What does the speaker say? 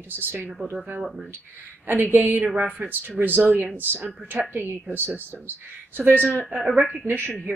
To sustainable development. And again, a reference to resilience and protecting ecosystems. So there's a recognition here.